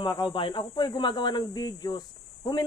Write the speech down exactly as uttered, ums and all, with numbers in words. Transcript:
Mga kababayan, ako po ay gumagawa ng videos. Huminto.